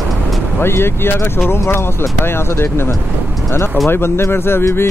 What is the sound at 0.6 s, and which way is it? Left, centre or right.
Speech, left.